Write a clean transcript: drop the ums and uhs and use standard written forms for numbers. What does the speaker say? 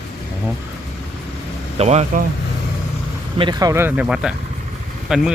อ๋อ แต่ว่าก็ ไม่ได้เข้าแล้วในวัดอ่ะ มันมืด